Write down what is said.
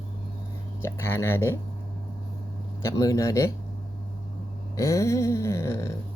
จับขาหน่อยเด้ จับมือหน่อยเด้ เออ